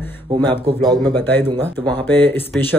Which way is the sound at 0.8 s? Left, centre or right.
Centre.